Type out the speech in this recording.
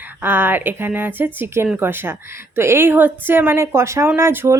আর এখানে আছে চিকেন কষা। তো এই হচ্ছে মানে কষাও না ঝোল।